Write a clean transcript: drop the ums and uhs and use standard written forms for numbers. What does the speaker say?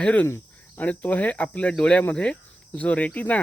बाहेरून आणि तो आहे आपल्या डोळ्यामध्ये जो रेटिना.